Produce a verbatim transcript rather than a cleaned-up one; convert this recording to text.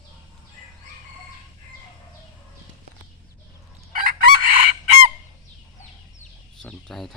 สนใจ